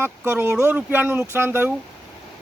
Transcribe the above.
કરોડો રૂપિયાનું નુકસાન થયું.